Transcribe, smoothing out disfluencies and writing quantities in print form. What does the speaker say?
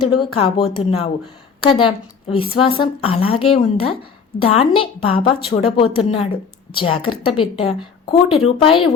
కాబోతున్నావు కదా. విశ్వాసం అలాగే ఉందా? దాన్నే బాబా చూడబోతున్నాడు. జాగ్రత్త బిడ్డ. ₹1 కోటి.